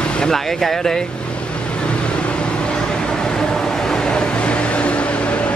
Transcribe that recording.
Em lại cái cây đó đi.